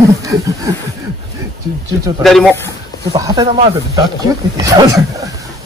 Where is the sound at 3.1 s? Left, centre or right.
Centre.